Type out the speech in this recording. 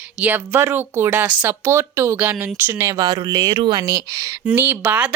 ఎవ్వరూ కూడా సపోర్టివ్గా నుంచునేవారు లేరు అని. నీ బాధ.